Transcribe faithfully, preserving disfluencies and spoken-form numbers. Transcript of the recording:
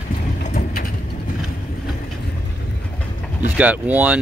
He's got one.